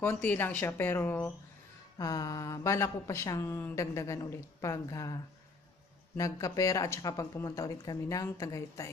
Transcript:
Konti lang siya pero balak ko pa siyang dagdagan ulit pag nagkapera at saka pag pumunta ulit kami ng Tagaytay.